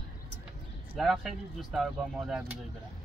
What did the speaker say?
زهرا خیلی دوست داره با مادر بزرگ بره.